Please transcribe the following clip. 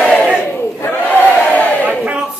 I cannot.